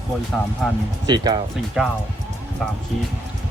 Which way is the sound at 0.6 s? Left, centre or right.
Centre.